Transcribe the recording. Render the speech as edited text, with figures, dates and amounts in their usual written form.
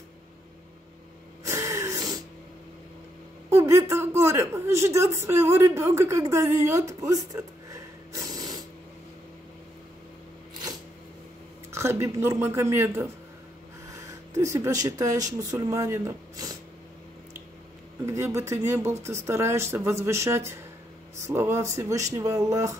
Убита горем, ждет своего ребенка, когда они ее отпустят. Хабиб Нурмагомедов, ты себя считаешь мусульманином. Где бы ты ни был, ты стараешься возвышать слова Всевышнего Аллаха.